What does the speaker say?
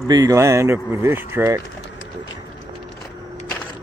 Be lined up with this track.